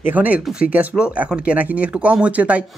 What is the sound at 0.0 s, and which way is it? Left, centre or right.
Speech, right.